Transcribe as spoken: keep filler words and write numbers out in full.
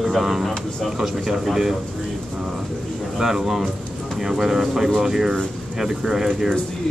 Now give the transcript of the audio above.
Um, Coach McCaffery did. Uh, that alone, you know, whether I played well here or had the career I had here,